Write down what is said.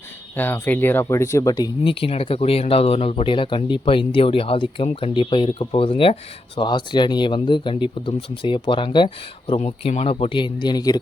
ஃபெயிலியராக போயிடுச்சு. பட் இன்றைக்கி நடக்கக்கூடிய இரண்டாவது ஒரு நாள் போட்டியில் கண்டிப்பாக இந்தியாவுடைய ஆதிக்கம் கண்டிப்பாக இருக்க போகுதுங்க. ஸோ ஆஸ்திரேலியா அணியை வந்து கண்டிப்பாக தும்சம் செய்ய போகிறாங்க. ஒரு முக்கியமான போட்டியாக இந்திய அணிக்கு.